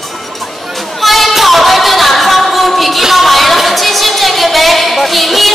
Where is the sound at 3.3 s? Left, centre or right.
Centre.